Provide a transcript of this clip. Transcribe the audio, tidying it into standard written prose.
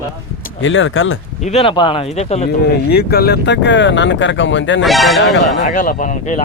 ಎಲ್ಲಿ ಅದ ಕಲ್ಲು? ಇದೇನಪ್ಪ ಅಣ್ಣ, ಇದೇ ಕಲ್ಲು. ಈ ಕಲ್ಲು ಎತ್ತಕ್ಕ ನಾನು ಕರ್ಕೊಂಬಂದೆ, ನನ್ನ ಕೈಲಿ ಆಗಲ್ಲ. ಆಗಲ್ಲಪ್ಪ, ನನ್ನ ಕೈಲಿ.